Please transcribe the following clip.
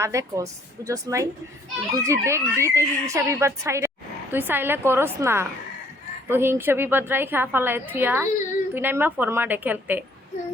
দেখোস, বুঝস নাই? দুজি দেখবি তে হিংসা বিবাদ ছাইরা তুই চাইলে করস না তো, হিংসা বিবাদ রাইখা ফালাই থুইয়া তুই নাইমা ফরমাডে খেলতে।